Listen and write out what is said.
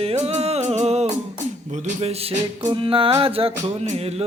ও বধূ বেশে কন্যা যখন এলো।